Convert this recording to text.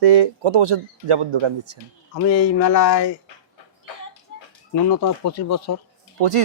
কত বছর যাবত দোকান দিচ্ছেন? আমি এই মেলায় ন্যূনতম 25 বছর। 25।